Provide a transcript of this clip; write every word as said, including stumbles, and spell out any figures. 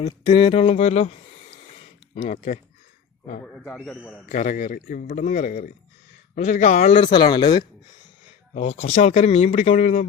ഇത്തിരി നേരം വെള്ളം പോയല്ലോ. ഓക്കെ, ചാടി ചാടി പോയാ. കര കയറി, ഇവിടെ നിന്ന് കര കയറി. അവിടെ ശരിക്കും ആളുള്ളൊരു സ്ഥലമാണല്ലേ അത്? ഓ, കുറച്ച് ആൾക്കാർ മീൻ പിടിക്കാൻ വേണ്ടി വരുന്ന.